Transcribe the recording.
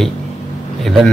إذا.